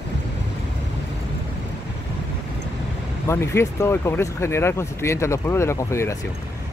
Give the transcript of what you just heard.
Manifiesto del Congreso General Constituyente de los Pueblos de la Confederación.